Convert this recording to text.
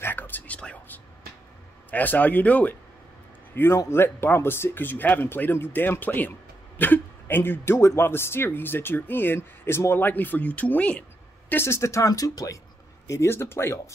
Backups in these playoffs. That's how you do it. You don't let Bamba sit because you haven't played him. You damn play him. And you do it while the series that you're in is more likely for you to win. This is the time to play him. It is the playoffs.